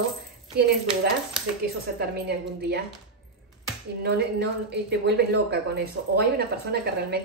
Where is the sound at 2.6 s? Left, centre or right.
Right.